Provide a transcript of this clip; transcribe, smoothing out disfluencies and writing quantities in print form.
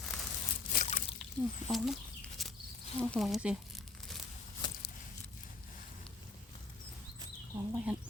ออกมา เอาหัวสิ กองไว้หั่น